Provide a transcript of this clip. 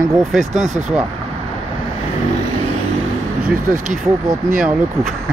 Un gros festin ce soir. Juste ce qu'il faut pour tenir le coup.